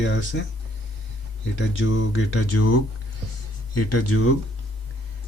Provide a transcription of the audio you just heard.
আছে, এটা যোগ, এটা যোগ, এটা যোগ।